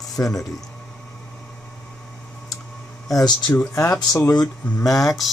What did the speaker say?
Infinity. As to absolute max